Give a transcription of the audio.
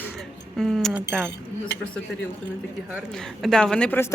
Так. У нас просто тарілки не такі гарні. Да, вони просто.